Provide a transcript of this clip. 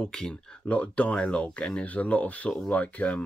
Talking, a lot of dialogue, and there's a lot of sort of like